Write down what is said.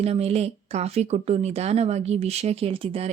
ಮೇಲೆ ಕಾಫಿ ಕೊಟ್ಟು ನಿಧಾನವಾಗಿ ವಿಷಯ ಕೇಳ್ತಿದ್ದಾರೆ.